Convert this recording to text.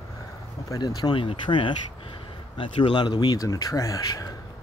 Hope I didn't throw any in the trash. I threw a lot of the weeds in the trash.